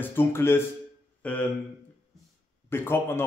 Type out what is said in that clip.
Es dunkel ist, bekommt man